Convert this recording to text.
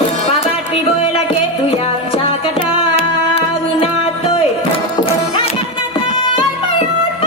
Pabat piboi lagi tuyang cakadang natoi. Kadang natoi.